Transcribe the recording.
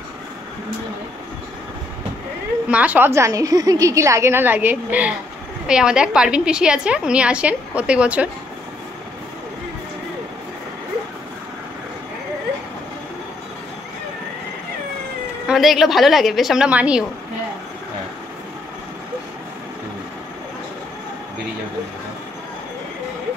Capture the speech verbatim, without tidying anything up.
মা সব জানে কি কি লাগে না লাগে। ওই আমাদের এক পারভিন পিসি আছে, উনি আসেন প্রত্যেক বছর। আমাদের এগুলো ভালো লাগে বেশ, আমরা মানিও। হ্যাঁ, বেরিয়ে যাবে।